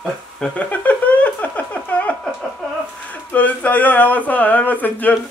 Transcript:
Non mais sérieux, regarde-moi ça, regarde-moi cette gueule.